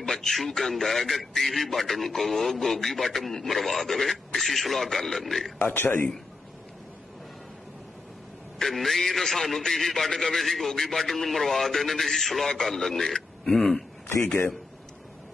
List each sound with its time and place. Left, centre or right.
0.0 s a man's voice: centre
5.6 s a man's voice: left
8.5 s a man's voice: centre